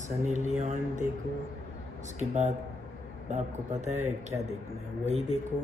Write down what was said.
Sunny Leone देखो, उसके बाद आपको पता है क्या देखना है, वही देखो।